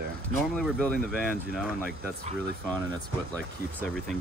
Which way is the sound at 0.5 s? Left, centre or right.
Centre.